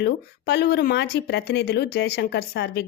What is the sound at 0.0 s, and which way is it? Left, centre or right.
Speech, left.